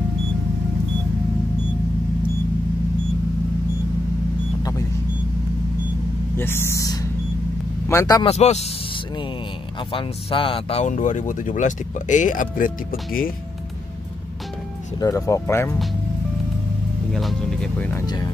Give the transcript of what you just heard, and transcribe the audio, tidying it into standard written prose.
Mantap ini. Yes. Mantap Mas Bos. Ini Avanza tahun 2017 tipe E, upgrade tipe G. Sudah ada fog lamp. Tinggal langsung dikepoin aja.